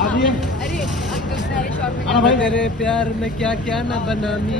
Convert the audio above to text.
अरे तेरे प्यार में क्या क्या ना बनामी।